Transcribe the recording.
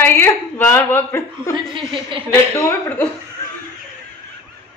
आइए बाहर बहुत लड्डू में।